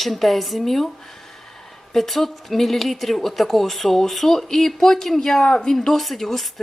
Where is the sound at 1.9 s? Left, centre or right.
Centre.